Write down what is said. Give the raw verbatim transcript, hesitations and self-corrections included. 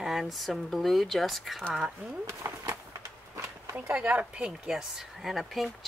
And some blue Just Cotton. I think I got a pink, yes, and a pink.